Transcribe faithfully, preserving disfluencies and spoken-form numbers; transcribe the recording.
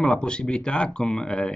La possibilità com, eh,